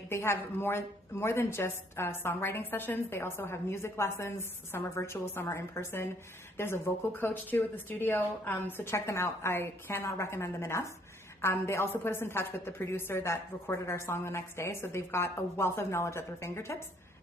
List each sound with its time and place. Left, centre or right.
0.1 s a woman's voice: left